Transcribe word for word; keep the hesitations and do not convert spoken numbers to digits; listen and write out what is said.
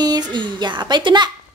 Iya, apa itu nak?